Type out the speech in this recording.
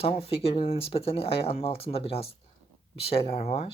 Tam o figürüne nispeten ayağının altında biraz bir şeyler var.